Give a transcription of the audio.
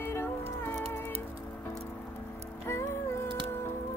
Away. Hello.